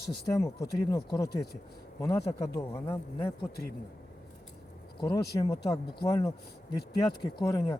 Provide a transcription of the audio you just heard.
Систему потрібно вкоротити. Вона така довга нам не потрібна. Вкорочуємо так буквально від п'ятки кореня.